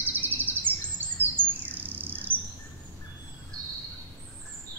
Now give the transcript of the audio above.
(no speech)